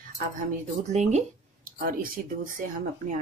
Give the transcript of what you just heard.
अब हम ये दूध लेंगे और इसी दूध से हम अपने।